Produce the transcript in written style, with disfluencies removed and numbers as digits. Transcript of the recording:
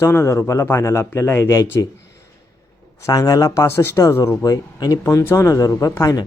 55,000 रुपयाला फायनल आपल्याला हे द्यायचे. सांगायला 65,000 रुपये आणि 55,000 रुपये फायनल.